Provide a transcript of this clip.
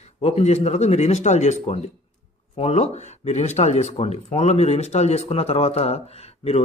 Open చేసిన తర్వాత మీరు ఇన్స్టాల్ చేసుకోండి. ఫోన్లో మీరు ఇన్స్టాల్ చేసుకోండి. ఫోన్లో మీరు ఇన్స్టాల్ చేసుకున్న తర్వాత మీరు